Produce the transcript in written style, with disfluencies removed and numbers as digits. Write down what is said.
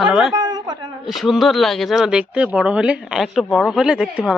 ভালো সুন্দর লাগে যেন দেখতে, বড় হলে, আর একটু বড় হলে দেখতে ভালো।